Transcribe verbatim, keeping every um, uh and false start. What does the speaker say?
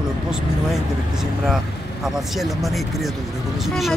È un po' sminuente perché sembra 'a pazziella 'mmano 'e creature, come si dice.